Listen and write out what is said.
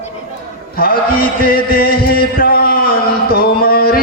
থাকিতে দেহে প্রাণ তোমার।